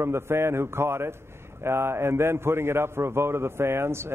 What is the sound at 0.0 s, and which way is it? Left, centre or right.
A man's voice, right.